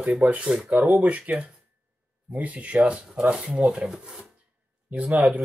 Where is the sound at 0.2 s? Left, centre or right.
Right.